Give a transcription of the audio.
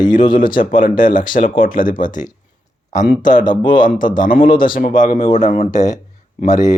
ఈ రోజుల్లో చెప్పాలంటే లక్షల కోట్ల అధిపతి. అంత డబ్బు, అంత ధనములో దశమ భాగం ఇవ్వడం అంటే మరి.